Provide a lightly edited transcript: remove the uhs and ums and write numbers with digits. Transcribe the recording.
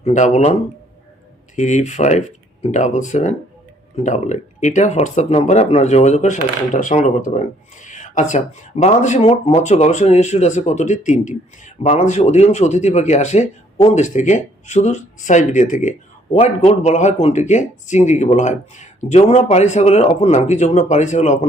11357788। এটা হোয়াটসঅ্যাপ নাম্বারে আপনারা যোগাযোগ করে সাজেশনটা সংগ্রহ করতে পারেন। আচ্ছা, বাংলাদেশে মোট মৎস্য গবেষণা ইনস্টিটিউট আছে কতটি? তিনটি। বাংলাদেশের অধিকাংশ অতিথি পাখি আসে কোন দেশ থেকে? শুধু সাইবেরিয়া থেকে। হোয়াইট গোল্ড বলা হয় কোনটিকে? চিংড়িকে বলা হয়। যমুনা পাড়ি ছাগলের অপর নাম কি? যমুনা পাড়ি ছাগলের অপর